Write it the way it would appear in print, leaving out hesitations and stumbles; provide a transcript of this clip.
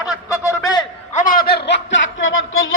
কটাক্ষ করবে, আমাদের রক্তে আক্রমণ করলো।